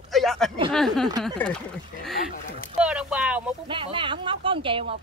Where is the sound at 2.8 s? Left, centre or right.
Centre.